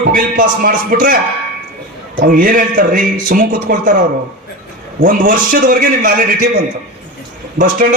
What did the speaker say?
Bill pass ಮಾಡಿಸ್ಬಿಟ್ರೆ ಅವ್ರು ಏನು ಹೇಳ್ತಾರ್ರಿ? ಸುಮ್ಮ ಕೂತ್ಕೊಳ್ತಾರ ಅವರು. ಒಂದು ವರ್ಷದವರೆಗೆ ನಿಮ್ಮ ವ್ಯಾಲಿಡಿಟಿ ಬಂತು. Bus stand.